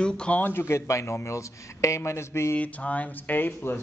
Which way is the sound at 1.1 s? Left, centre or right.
Left.